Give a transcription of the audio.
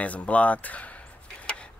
Isn't blocked.